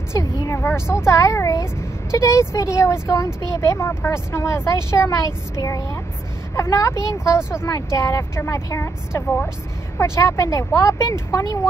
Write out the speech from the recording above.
To Universal Diaries. Today's video is going to be a bit more personal as I share my experience of not being close with my dad after my parents' divorce, which happened a whopping 21